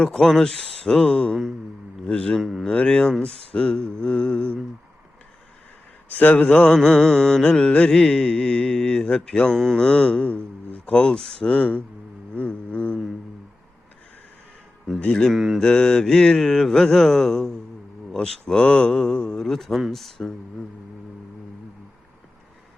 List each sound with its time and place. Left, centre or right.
0.0 s speech: centre
2.4 s speech: centre
2.6 s speech: centre
6.1 s speech: left
6.4 s speech: left
11.4 s speech: left
14.9 s speech: centre
15.3 s mantra: centre
15.6 s speech: centre